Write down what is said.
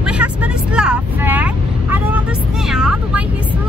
My husband is laughing. I don't understand why he's